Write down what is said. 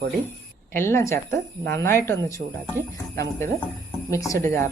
പൊടി എല്ലാം ചേർത്ത് നന്നായിട്ടൊന്ന് ചൂടാക്കി നമുക്കിത് മിക്സ്ഡ്.